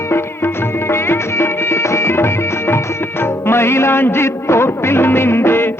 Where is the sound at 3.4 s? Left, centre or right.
Left.